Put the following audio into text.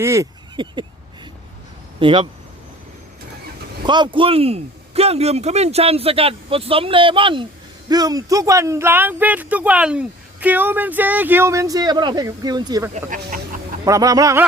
นี่ครับ ขอบคุณเครื่องดื่มขมิ้นชันสกัดผสมเลมอน ดื่มทุกวันล้างพิษทุกวัน คิวมินซีคิวมินซีเอามาลองเพลงคิวมินซีไป มาละมาละมาละมาละ